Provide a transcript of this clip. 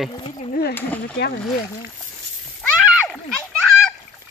Nó kéo cả người.